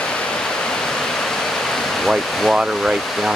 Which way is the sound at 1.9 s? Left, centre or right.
Centre.